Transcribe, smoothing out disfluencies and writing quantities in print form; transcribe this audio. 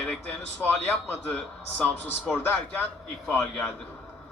Çeyrekte henüz faul yapmadı Samsunspor derken ilk faul geldi.